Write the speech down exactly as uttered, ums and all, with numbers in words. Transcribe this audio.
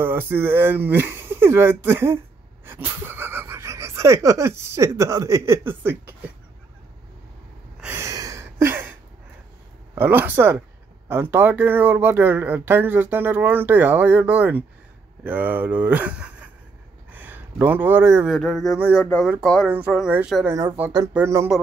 I see the enemy. He's right there. He's like, oh shit, now they hit us again. Hello, sir. I'm talking to you about your uh, tank's extended warranty. How are you doing? Yeah, dude. Don't worry if you just give me your debit card information and your fucking PIN number.